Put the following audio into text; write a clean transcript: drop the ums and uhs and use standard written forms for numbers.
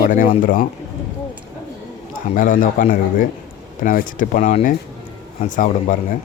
உடனே வந்துடும். மேலே வந்து உட்காந்து இருக்குது. இப்போ நான் வச்சுட்டு போன உடனே வந்து சாப்பிடும் பாருங்கள்.